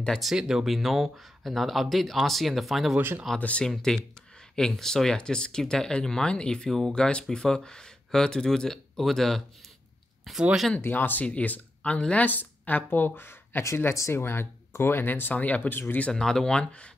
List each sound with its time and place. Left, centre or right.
0.2 s speech: centre
3.3 s speech: left
3.6 s speech: centre
10.8 s speech: left
11.2 s speech: left
12.3 s speech: left
15.0 s speech: left
16.1 s speech: centre